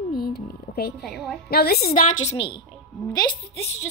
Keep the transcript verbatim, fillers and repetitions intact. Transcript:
Mean to me, okay? Is that your wife? Now this is not just me. This this is just.